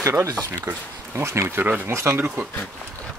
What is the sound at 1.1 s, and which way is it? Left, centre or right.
Speech, right.